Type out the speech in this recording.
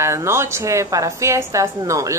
noche, para fiestas, no.